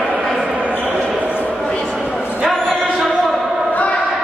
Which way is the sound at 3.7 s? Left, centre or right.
Left.